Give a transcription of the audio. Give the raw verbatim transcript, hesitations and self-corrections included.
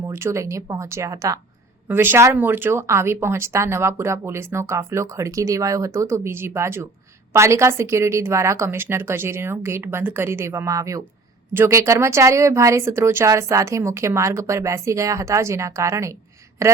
મોરચો લઈને પહોંચ્યા હતા. વિશાળ મોરચો આવી પહોંચતા નવાપુરા પોલીસનો કાફલો ખડકી દેવાયો હતો, તો બીજી બાજુ પાલિકા સિક્યુરિટી દ્વારા કમિશનર કચેરીનો ગેટ બંધ કરી દેવામાં આવ્યો. જો કે કર્મચારીઓએ ભારે સૂત્રોચ્ચાર સાથે મુખ્ય માર્ગ પર બેસી ગયા હતા, જેના કારણે.